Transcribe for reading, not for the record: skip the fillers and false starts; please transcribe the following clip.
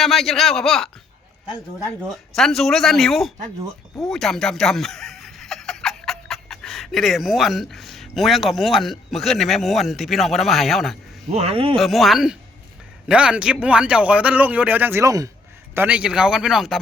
มากินข้าวกับพ่อ สั้นสูสั้นสู สันสูหรือสันหิว สั้นสู อู้จำจำจำ นี่เด้หมูอันหมูยังกอบหมูอันเมื่อคืนนี่แม่หมูอันที่พี่น้องเพิ่นเอามาให้เฮาน่ะ หมูหัน เออหมูหัน เดี๋ยวอันคลิปหมูหันเจ้าคอยท่านลงอยู่เดี๋ยวจังสิลง ตอนนี้กินข้าวกันพี่น้องตำ